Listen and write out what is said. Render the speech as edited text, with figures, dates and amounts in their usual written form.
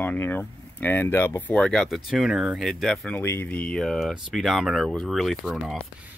On here, and before I got the tuner, it definitely, the speedometer was really thrown off.